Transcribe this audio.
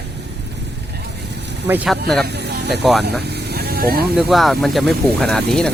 ไม่ชัดนะครับ แต่ก่อนนะ ผมนึกว่ามันจะไม่ผุขนาดนี้นะ